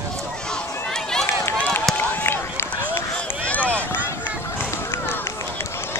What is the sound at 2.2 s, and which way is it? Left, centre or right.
Run, left.